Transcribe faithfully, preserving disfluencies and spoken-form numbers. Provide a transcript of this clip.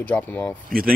Drop them off. You think?